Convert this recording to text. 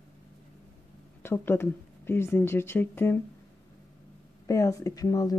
Topladım. Bir zincir çektim. Beyaz ipimi alıyorum.